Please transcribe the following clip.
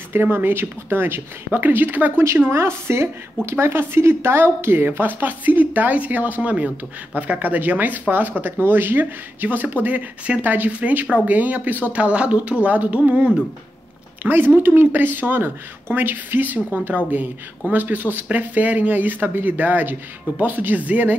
Extremamente importante. Eu acredito que vai continuar a ser o que vai facilitar é o quê? Vai facilitar esse relacionamento. Vai ficar cada dia mais fácil com a tecnologia de você poder sentar de frente para alguém e a pessoa tá lá do outro lado do mundo. Mas muito me impressiona como é difícil encontrar alguém, como as pessoas preferem a estabilidade. Eu posso dizer, né,